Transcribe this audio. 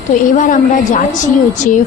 তো এবার আমরা যাচ্ছি হচ্ছে।